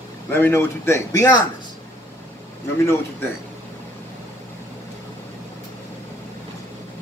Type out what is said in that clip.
Let me know what you think. Be honest. Let me know what you think.